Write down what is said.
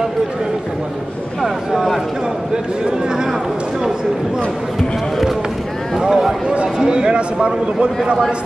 Πέρασε πάνω μου το πόδι και να πάρεις.